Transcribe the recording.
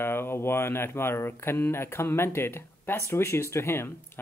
One admirer commented, "Best wishes to him.